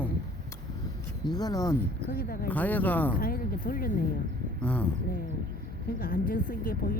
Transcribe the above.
이거는 거기다가 가해를 이렇게 돌렸네요. 네. 그러니까 안정성 있게 보이.